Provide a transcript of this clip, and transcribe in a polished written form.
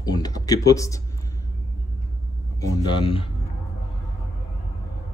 Und abgeputzt. Und dann